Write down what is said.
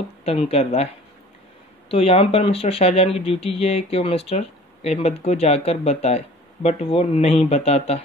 तंग कर रहा है। तो यहाँ पर मिस्टर शाहजहां की ड्यूटी ये है कि वो मिस्टर अहमद को जाकर बताए, बट वो नहीं बताता।